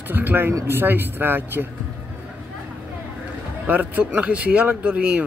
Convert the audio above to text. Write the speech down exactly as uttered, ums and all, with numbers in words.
Klein zijstraatje. Waar het ook nog eens heerlijk doorheen.